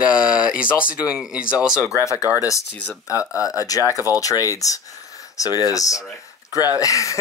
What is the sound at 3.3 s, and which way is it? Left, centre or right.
Speech, left.